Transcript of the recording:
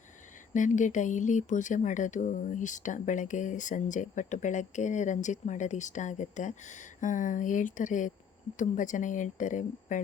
ನನಗೆ ಡೈಲಿ ಪೂಜೆ ಮಾಡೋದು ಇಷ್ಟ, ಬೆಳಗ್ಗೆ ಸಂಜೆ. ಬಟ್ ಬೆಳಗ್ಗೆ ರಂಜಿತ್ ಮಾಡೋದು ಇಷ್ಟ ಆಗುತ್ತೆ. ಹೇಳ್ತಾರೆ, ತುಂಬ ಜನ ಹೇಳ್ತಾರೆ.